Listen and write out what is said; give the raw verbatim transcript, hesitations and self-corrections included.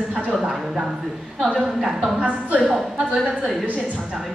他就来了这样子，那我就很感动。他是最后，他昨天在这里就现场讲了。